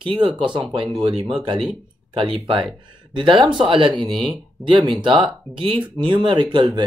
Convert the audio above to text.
Kira 0.25 kali pi. Di dalam soalan ini, dia minta give numerical.